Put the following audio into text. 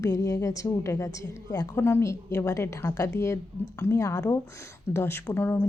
বেরিয়ে গেছে, উঠে গেছে। এখন আমি এবারে ঢাকা দিয়ে আমি আরও 10-15 মিনিট।